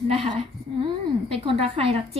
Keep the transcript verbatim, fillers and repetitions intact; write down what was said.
นะคะอืมเป็นคนรักใครรักจริง